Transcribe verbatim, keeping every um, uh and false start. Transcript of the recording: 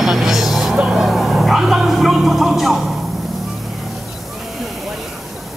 ガンダムフロント東京。